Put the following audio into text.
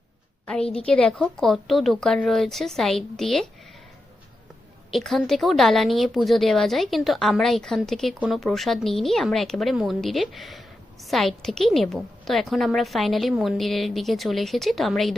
আর এইদিকে দেখো কত দোকান রয়েছে সাইড দিয়ে। এখান থেকেও ডালা নিয়ে পুজো দেওয়া যায়, কিন্তু আমরা এখান থেকে কোনো প্রসাদ নিইনি, আমরা একেবারে মন্দিরের সাইড থেকেই নেব। তো এখন আমরা ফাইনালি মন্দিরের দিকে চলে এসেছি। তো আমরা এই